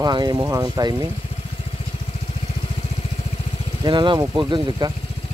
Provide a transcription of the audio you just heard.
Ang imuhang timing. Yan na lang, mupugong jud ka.